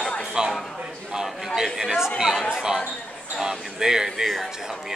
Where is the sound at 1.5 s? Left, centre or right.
Centre.